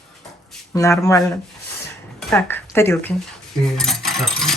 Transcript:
Нормально. Так, тарілки.